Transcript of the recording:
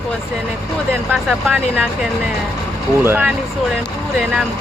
છે ને ખુદ એને પાછા પાણી નાખે ને પૂળે. પાણી છોડે ને પૂરે ને આમ.